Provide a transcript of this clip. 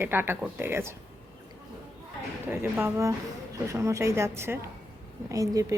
Tata করতে গেছে। তো এই যে বাবা শ্বশুরমশাই যাচ্ছে এনজেপি।